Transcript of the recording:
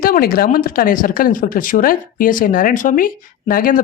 Chintamani ಗ್ರಾಮಾಂತರ ಠಾಣೆ circle inspector Shivaraj, PSI Narayanaswamy, Nagendra.